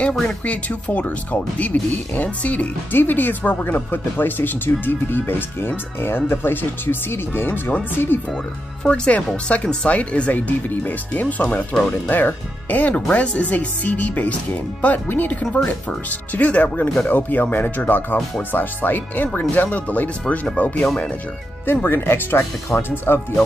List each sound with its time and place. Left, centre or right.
0.5 s speech: left
2.9 s speech: left
8.8 s speech: left
10.7 s speech: left
11.7 s speech: centre
12.1 s speech: left
21.8 s speech: left